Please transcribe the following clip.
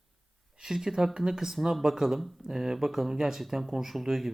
Şirket hakkında kısmına bakalım. Bakalım gerçekten konuşulduğu gibi.